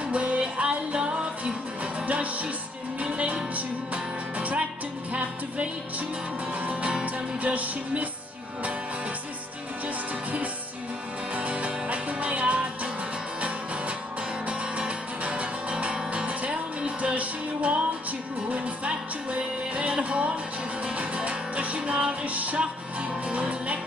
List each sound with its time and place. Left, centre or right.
0.1 s music: right
3.0 s music: right
11.3 s music: right
14.8 s music: right